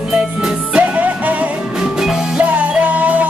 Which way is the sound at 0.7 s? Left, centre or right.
Right.